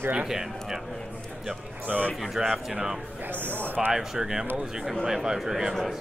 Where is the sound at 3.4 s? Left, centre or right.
Right.